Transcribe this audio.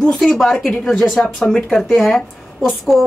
दूसरी बार की डिटेल्स जैसे आप सबमिट करते हैं उसको